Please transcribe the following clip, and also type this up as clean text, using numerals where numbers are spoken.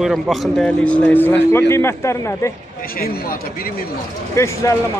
Buyurun, baxın dəyərli izləyicilər. Bunların qiymətləri nədir? 1000 manata, biri 1000 manata. 550 manat.